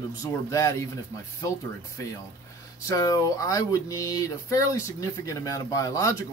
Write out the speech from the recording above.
Absorb that even if my filter had failed. So I would need a fairly significant amount of biological